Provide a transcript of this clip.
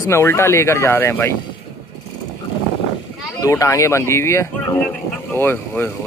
इसमें उल्टा लेकर जा रहे हैं भाई, दो टांगे बंधी हुई है। ओए होए होए।